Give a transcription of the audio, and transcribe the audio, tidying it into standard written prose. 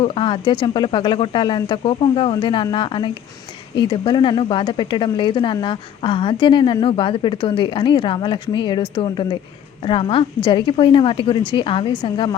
ఆ ఆద్య చెంపలు పగలగొట్టాలంత కోపంగా ఉంది నాన్న అని. ఈ దెబ్బలు నన్ను బాధ పెట్టడం లేదు నాన్న, ఆ ఆద్యనే నన్ను బాధ పెడుతుంది అని రామలక్ష్మి ఏడుస్తూ ఉంటుంది. రామ, జరిగిపోయిన వాటి గురించి ఆవేశంగా.